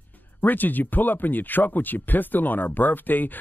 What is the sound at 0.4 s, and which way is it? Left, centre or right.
Speech, left.